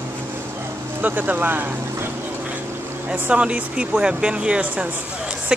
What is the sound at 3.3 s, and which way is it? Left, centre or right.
Speech, centre.